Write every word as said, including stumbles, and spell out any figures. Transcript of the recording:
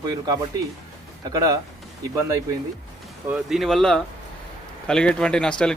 పోయారు కాబట్టి అక్కడ ఇబ్బంది అయిపోయింది. దీనివల్ల కలిగేటువంటి నష్టాలు.